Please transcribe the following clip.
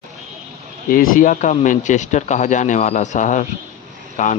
Asia का Manchester कहा जाने वाला शहर।